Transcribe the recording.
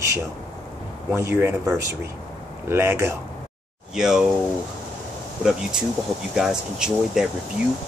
Show. 1 year anniversary. Lego. Yo, what up, YouTube? I hope you guys enjoyed that review.